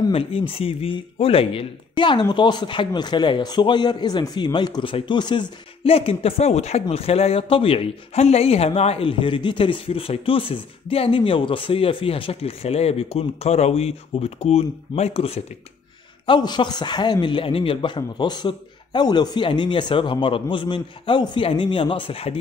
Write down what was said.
اما ال MCV قليل، يعني متوسط حجم الخلايا صغير، إذا في microcytosis، لكن تفاوت حجم الخلايا طبيعي. هنلاقيها مع ال hereditary spherocytosis، دي انيميا وراثية فيها شكل الخلايا بيكون كروي وبتكون microcytic. أو شخص حامل لانيميا البحر المتوسط، أو لو في انيميا سببها مرض مزمن، أو في انيميا نقص الحديد.